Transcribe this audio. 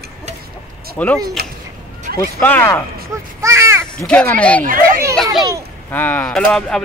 बोलो पुष्पा, झुकेगा नहीं। हाँ चलो अब।